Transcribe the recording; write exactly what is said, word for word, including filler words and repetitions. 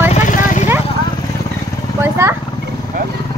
পইচা কিমান উঠিলে? পইচা?